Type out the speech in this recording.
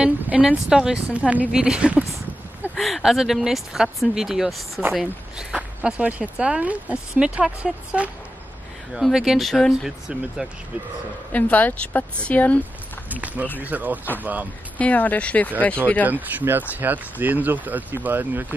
In den Storys sind dann die Videos. Also demnächst Fratzenvideos zu sehen. Was wollte ich jetzt sagen? Es ist Mittagshitze. Ja, und wir gehen schön Mittagshitze, Mittagsschwitze im Wald spazieren. Und Smurfy ist halt auch zu warm. Ja, der schläft gleich wieder. Ganz Schmerz, Herz, Sehnsucht, als die beiden.